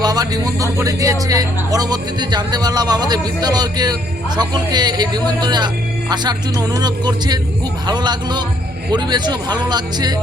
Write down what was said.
বাবা নিমন্ত্রণ করে দিয়েছে। পরবর্তীতে জানতে পারলাম আমাদের বিদ্যালয়কে সকলকে এই নিমন্ত্রণে আসার জন্য অনুরোধ করছেন। খুব ভালো লাগলো, পরিবেশও ভালো লাগছে।